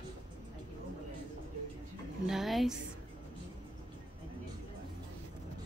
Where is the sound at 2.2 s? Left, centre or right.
Centre.